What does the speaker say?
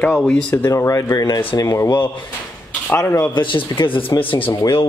Oh, well, you said they don't ride very nice anymore. Well, I don't know if that's just because it's missing some wheel